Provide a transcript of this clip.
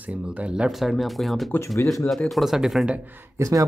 Same मिलता है। Left side में आपको यहाँ पे कुछ विजेट्स मिल जाते हैं, थोड़ा सा डिफरेंट है। इसमें।